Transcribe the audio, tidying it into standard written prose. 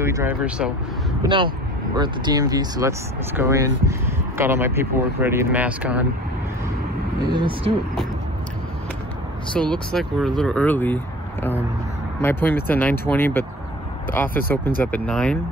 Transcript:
Driver. So, but now we're at the DMV, so let's go in. Got all my paperwork ready, the mask on, and let's do it. So it looks like we're a little early. My appointment's at 9:20, but the office opens up at 9.